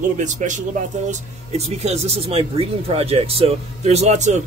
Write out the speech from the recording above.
Little bit special about those, it's because this is my breeding project. So there's lots of